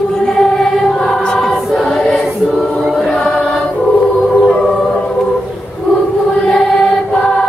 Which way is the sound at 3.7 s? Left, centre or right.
Centre.